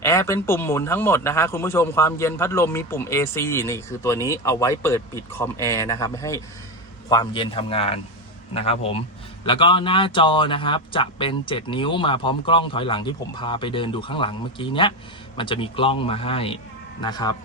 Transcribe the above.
แอร์เป็นปุ่มหมุนทั้งหมดนะฮะคุณผู้ชมความเย็นพัดลมมีปุ่ม AC นี่คือตัวนี้เอาไว้เปิดปิดคอมแอร์นะครับไม่ให้ ความเย็นทำงานนะครับผม แล้วก็หน้าจอนะครับจะเป็น 7 นิ้วมาพร้อมกล้องถอยหลังที่ผมพาไปเดินดูข้างหลังเมื่อกี้เนี้ยมันจะมีกล้องมาให้นะครับ